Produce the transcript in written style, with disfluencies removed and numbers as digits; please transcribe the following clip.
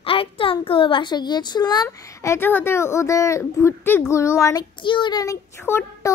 আরেকটা আঙ্কেলের বাসায় গিয়েছিলাম। এটা ওদের ভুট্টি গরু, অনেক কিউট, অনেক ছোট্ট।